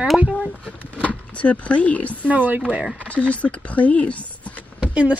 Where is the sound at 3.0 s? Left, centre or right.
Left.